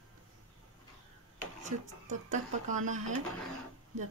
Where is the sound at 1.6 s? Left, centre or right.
Right.